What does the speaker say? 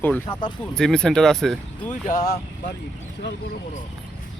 Satarkul. Jimmy centre আছে। দুইটা বাড়ি বিশাল বড় বড়।